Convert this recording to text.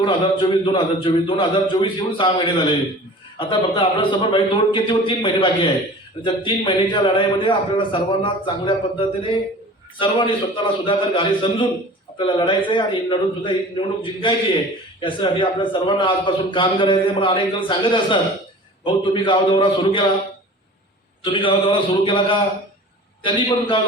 2024, 2024, 2024 येऊन 6 महिने झाले. आता फक्त आपल्या समोर भाई 2 किती 3 महिने बाकी आहे आणि त्या 3 महिन्याच्या लढाईमध्ये आपल्याला सर्वांना चांगल्या पद्धतीने सर्वांनी स्वतःला सुधाकर घारे समजून आपल्याला लढायचं आहे आणि लढून सुद्धा ही निवडणूक जिंकायची आहे. यासाठी आपल्या सर्वांना आजपासून काम करायचं आहे. मला अनेक जण सांगत असतात, भाऊ, तुम्ही गाव दौरा सुरू केला, तुम्ही गाव दौरा सुरू केला का? त्यांनी पण गाव.